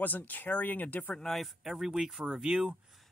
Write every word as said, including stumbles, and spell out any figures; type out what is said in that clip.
Wasn't carrying a different knife every week for review.